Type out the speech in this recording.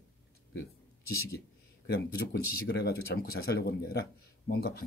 그 지식이 그냥 무조건 지식을 해가지고 잘 먹고 잘 살려고 하는 게 아니라 뭔가.